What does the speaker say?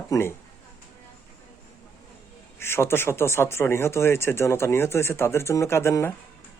আপনি শত শত ছাত্র নিহত হয়েছে, জনতা নিহত হয়েছে, তাদের জন্য কাঁদেন না?